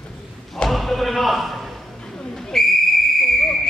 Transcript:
マウント取ります。